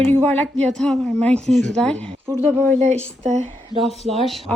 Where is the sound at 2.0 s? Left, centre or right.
Centre.